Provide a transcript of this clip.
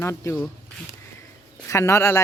น็อตอยู่ ขันน็อตอะไร